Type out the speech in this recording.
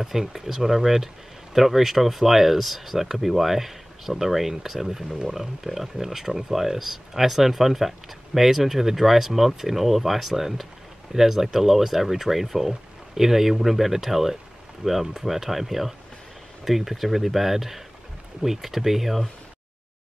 I think is what I read. They're not very strong flyers, so that could be why. It's not the rain, because they live in the water, but I think they're not strong flyers. Iceland fun fact. May is meant to be the driest month in all of Iceland. It has like the lowest average rainfall, even though you wouldn't be able to tell it from our time here. I think we picked a really bad week to be here.